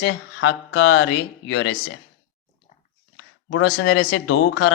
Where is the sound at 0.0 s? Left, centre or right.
Left.